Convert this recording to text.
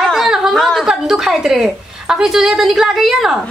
हमरो दुखाइत रहे, अखनी सोचे तऽ नीक लागैया ना।